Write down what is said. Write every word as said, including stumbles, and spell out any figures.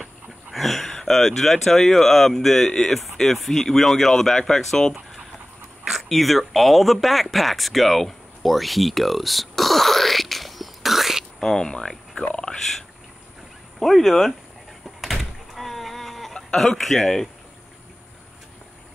Uh, did I tell you um, that if, if he, we don't get all the backpacks sold, either all the backpacks go or he goes. Oh my gosh. What are you doing? Uh, Okay.